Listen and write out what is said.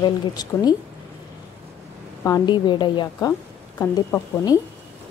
వెలిగించుకుని బాండీ వేడయ్యాక కందిపప్పుని.